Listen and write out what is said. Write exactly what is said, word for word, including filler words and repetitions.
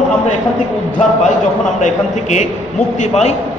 আমরা এখান থেকে উদ্ধার পাই, যখন আমরা এখান থেকে মুক্তি পাই।